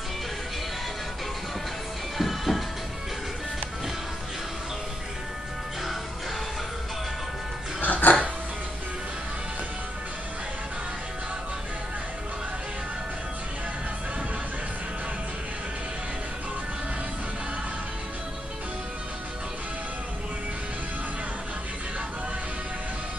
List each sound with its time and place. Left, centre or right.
2.1 s music: centre
7.8 s music: left